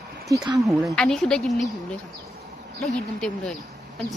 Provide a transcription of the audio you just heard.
ที่ข้างหูเลย อันนี้คือได้ยินในหูเลยค่ะ ได้ยินเต็มๆเลยเป็น